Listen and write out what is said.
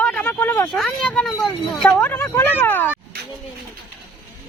ওঠ আমার কোলে বস। আমি এখানে বসবো। তা ওঠ আমার কোলে বস।